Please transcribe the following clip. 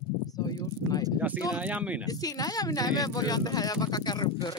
Se on just näin. Ja sinä ja minä. Sinä ja minä, Niin, me voidaan tehdä ja vaikka kärrynpyöriä.